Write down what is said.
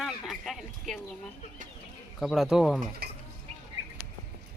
કપડાં ધોવો અમે.